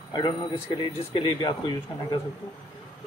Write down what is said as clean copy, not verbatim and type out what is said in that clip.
I don't know किसके लिए, जिसके लिए भी आपको यूज़ करना कर सकते हो।